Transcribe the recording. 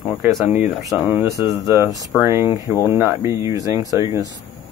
In case I need it for something. This is the spring he will not be using, so you can just